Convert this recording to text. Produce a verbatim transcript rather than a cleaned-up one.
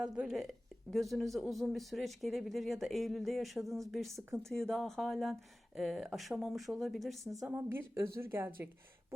Böyle gözünüze uzun bir süreç gelebilir ya da Eylül'de yaşadığınız bir sıkıntıyı daha halen e, aşamamış olabilirsiniz ama bir özür gelecek.